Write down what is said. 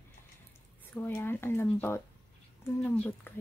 So, ayan, ang lambot. Ang lambot.